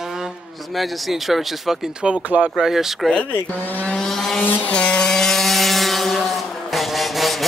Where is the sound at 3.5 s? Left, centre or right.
Left.